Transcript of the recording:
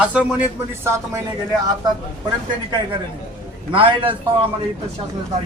असं म्हणत म्हणजे 7 महिने गेले, आतापर्यंत त्यांनी काही करेल नाही. नाही आम्हाला इथं शासनाच्या.